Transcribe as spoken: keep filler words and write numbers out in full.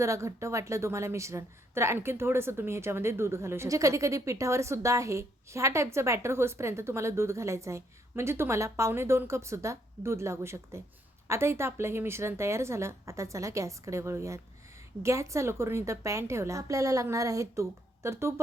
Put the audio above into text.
जरा घट्ट वाटलं तुम्हाला मिश्रण तर आणखीन थोडंसं तुम्ही ह्याच्यामध्ये दूध घालू शकता. म्हणजे कधी कधी पिठावर सुद्धा आहे ह्या टाईपचं बॅटर होसपर्यंत तुम्हाला दूध घालायचं आहे, म्हणजे तुम्हाला पावणे दोन कपसुद्धा दूध लागू शकते. आता इथं आपलं हे मिश्रण तयार झालं. आता चला गॅसकडे वळूयात. गॅस चालू करून इथं पॅन ठेवला. आपल्याला लागणार आहे तूप. तर तूप.